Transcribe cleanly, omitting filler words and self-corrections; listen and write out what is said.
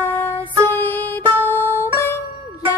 Si do mi.